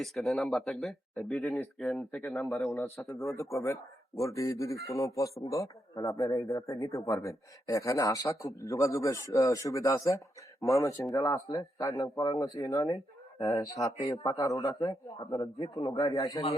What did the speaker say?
স্ক্রিনে নাম্বার থাকবে, video screen থেকে নাম্বারে ওনার সাথে যোগাযোগ করবেন। গরুটি যদি কোনো পছন্দ তাহলে আপনারা এই জায়গাতে নিতেও পারবেন। এখানে আসা খুব যোগাযোগের সুবিধা আছে। ময়মনসিংহ জেলা আসলে 4 নং পরানগঞ্জ ইউনিয়নের সাথে পাকা রোড আছে, আপনারা যে কোনো গাড়ি আসে নিয়ে।